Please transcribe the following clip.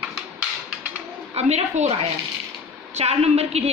अब मेरा 4 आया, 4 नंबर की।